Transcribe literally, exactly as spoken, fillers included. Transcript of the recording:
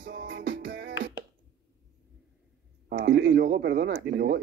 Y, y luego, perdona, y luego.